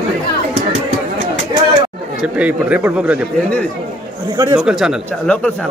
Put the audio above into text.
చెప్పే ఇప్పుడు రేపటి ప్రోగ్రామ్ చెప్పు. Local channel. Local channel.